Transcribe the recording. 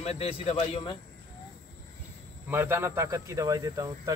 मैं देसी दवाइयों में मर्दाना ताकत की दवाई देता हूँ।